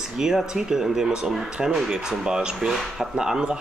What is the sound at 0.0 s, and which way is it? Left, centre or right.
Speech, centre.